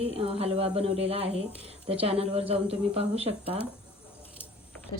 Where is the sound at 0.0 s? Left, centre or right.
Right.